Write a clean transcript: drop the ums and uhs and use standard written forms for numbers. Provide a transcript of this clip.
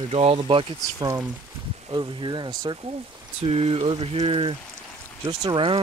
Moved all the buckets from over here in a circle to over here just around.